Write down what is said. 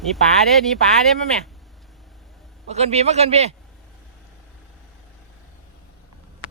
หนีป่าเด้หนีป่าเด้มาแม่ มาขึ้นพี่มาขึ้นพี่